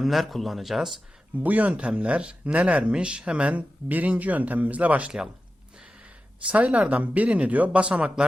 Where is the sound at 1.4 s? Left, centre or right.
Right.